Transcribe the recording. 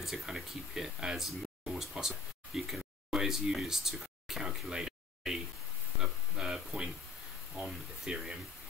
To kind of keep it as minimal as possible. You can always use to calculate a point on Ethereum.